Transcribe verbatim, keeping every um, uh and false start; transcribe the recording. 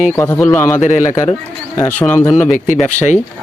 কথা বলবো আমাদের এলাকার আহ, সুনামধন্য ব্যক্তি, ব্যবসায়ী।